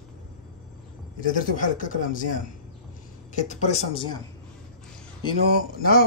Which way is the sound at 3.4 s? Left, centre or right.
Centre.